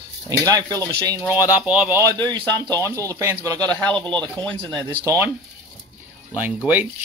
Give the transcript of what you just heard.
And you don't fill the machine right up either. I do sometimes, all depends, but I've got a hell of a lot of coins in there this time. Language.